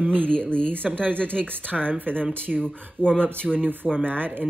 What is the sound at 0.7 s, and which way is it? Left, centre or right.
Speech, right.